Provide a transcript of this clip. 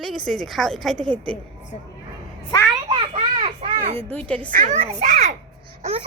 গেছে এই যে খাইতে খাইতে। এই যে দুইটারই সেম। স্যার।